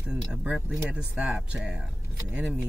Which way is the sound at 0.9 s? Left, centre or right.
Centre.